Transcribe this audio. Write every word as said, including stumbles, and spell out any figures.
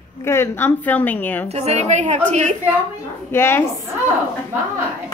Good. I'm filming you. Does anybody have Oh, you're teeth? filming? Yes. Oh, my.